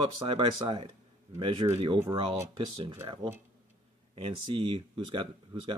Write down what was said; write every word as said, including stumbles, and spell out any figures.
Up side by side, measure the overall piston travel, and see who's got who's got.